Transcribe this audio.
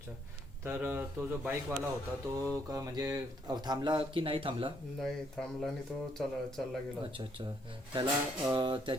अच्छा, तर तो जो बाईकवाला होता तो का म्हणजे थांबला की नाही थांबला? नाही थांबला आणि तो चालला गेला. अच्छा. त्याला.